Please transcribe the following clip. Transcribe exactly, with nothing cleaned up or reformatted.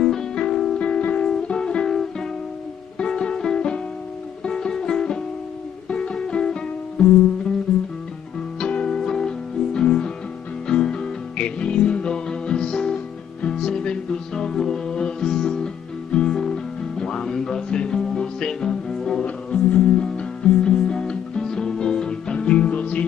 Qué lindos se ven tus ojos cuando hacemos el amor. Son tan lindos y